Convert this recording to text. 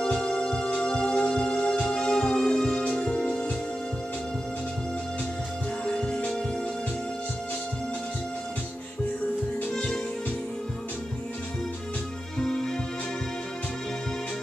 To me. Darling, you're resisting this bliss. You've been dreaming only of me.